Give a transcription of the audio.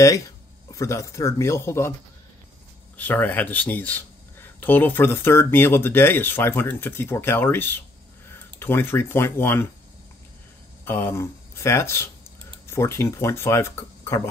For the third meal, hold on. Sorry, I had to sneeze. Total for the third meal of the day is 554 calories, 23.1 fats, 14.5 carbohydrates.